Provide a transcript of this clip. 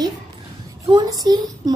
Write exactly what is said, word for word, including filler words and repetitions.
You wanna see?